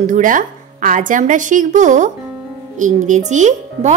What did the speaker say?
বন্ধুরা, আজ আমরা শিখব ইংরেজি।